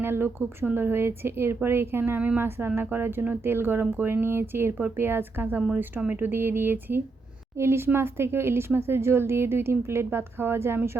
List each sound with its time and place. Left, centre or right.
0.0 s speech: right
5.7 s a woman's voice: right
6.1 s a woman's voice: right